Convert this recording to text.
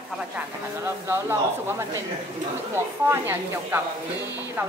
ท่าพระจันทร์นะคะแล้วเรารู้สึกว่ามันเป็นหัวข้อเนี่ยเกี่ยวกับที่เรา